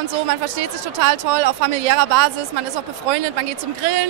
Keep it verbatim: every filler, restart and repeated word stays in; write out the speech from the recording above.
Und so, man versteht sich total toll auf familiärer Basis, man ist auch befreundet, man geht zum Grillen.